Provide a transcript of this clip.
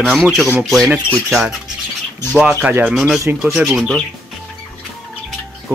Mucho, como pueden escuchar. Voy a callarme unos 5 segundos.